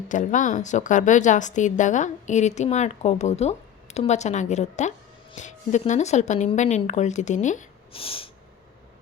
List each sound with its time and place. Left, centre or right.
0.1 s a woman's voice: left